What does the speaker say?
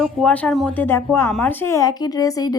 কুয়াশার মধ্যে দেখো আমার সেই একই ড্রেস, এই।